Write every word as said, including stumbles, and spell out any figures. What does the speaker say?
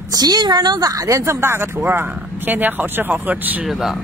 骑一圈能咋的？这么大个坨，天天好吃好喝吃的。